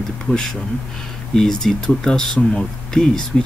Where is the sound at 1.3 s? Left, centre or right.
Centre.